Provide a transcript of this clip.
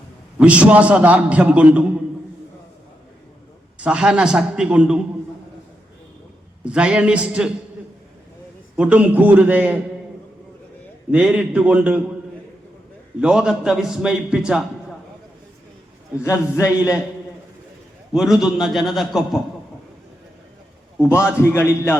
വിശ്വാസദാർഢ്യം കൊണ്ടും സഹനശക്തി കൊണ്ടും സയണിസ്റ്റ് കൊടും ക്രൂരതയെ നേരിട്ടുകൊണ്ട് ലോകത്തെ വിസ്മയിപ്പിച്ച ഗസയിലെ പൊരുതുന്ന ജനതക്കൊപ്പം ഉപാധികളില്ലാതെ.